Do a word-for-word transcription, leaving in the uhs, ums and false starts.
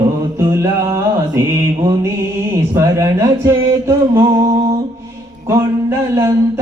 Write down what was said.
లోతులా దేవుని స్మరణ చేతుము. కొండలంత.